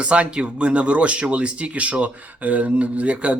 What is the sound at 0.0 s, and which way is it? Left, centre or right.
Speech, right.